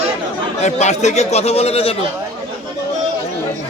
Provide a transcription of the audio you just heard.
এই পাশ থেকে কথা বলে না জানো।